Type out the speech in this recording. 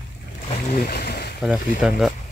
Y para la fritanga.